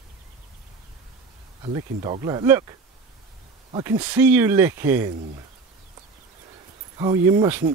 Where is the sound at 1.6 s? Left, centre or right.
Centre.